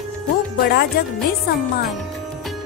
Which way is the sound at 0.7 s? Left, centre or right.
Left.